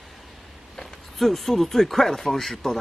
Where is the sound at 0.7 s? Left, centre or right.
Centre.